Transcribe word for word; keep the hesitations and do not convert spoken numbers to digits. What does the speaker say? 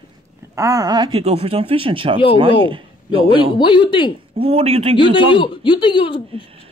I I could go for some fish and chips. Yo, yo, yo, what, yo. What do you think? What do you think? You, you think you you think you was?